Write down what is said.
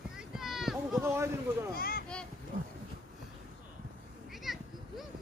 하고 너가 와야 되는 거잖아.